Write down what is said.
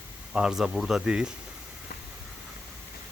Arıza burada değil.